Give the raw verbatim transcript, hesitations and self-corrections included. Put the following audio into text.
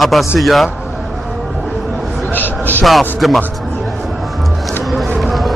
Abbasiya scharf gemacht.